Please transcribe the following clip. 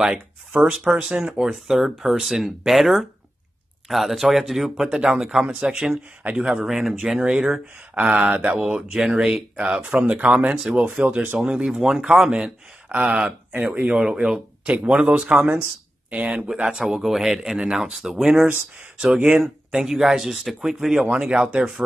Like first person or third person better? That's all you have to do. Put that down in the comment section. I do have a random generator that will generate from the comments. It will filter, so only leave one comment, and it'll take one of those comments, and that's how we'll go ahead and announce the winners. So again, thank you guys. Just a quick video. I want to get out there for